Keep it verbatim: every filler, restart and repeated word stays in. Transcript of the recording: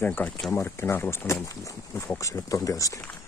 Kaikkiaan markkina-arvosta, no Fox nyt on tietysti.